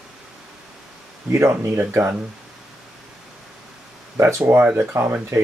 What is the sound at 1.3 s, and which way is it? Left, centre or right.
Speech, right.